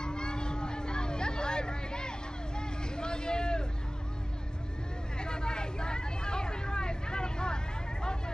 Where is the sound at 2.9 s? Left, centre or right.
Left.